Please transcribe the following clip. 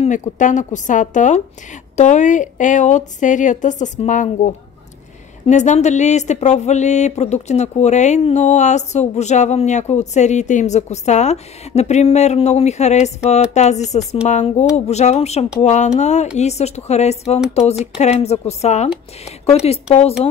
Мекота на косата. Той е от серията с манго. Не знам дали сте пробвали продукти на Klorane, но аз обожавам някои от сериите им за коса. Например, много ми харесва тази с манго, обожавам шампуана и също харесвам този крем за коса, който използвам.